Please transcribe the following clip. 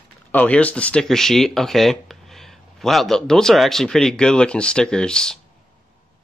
Oh, here's the sticker sheet. Okay. Wow, those are actually pretty good looking stickers.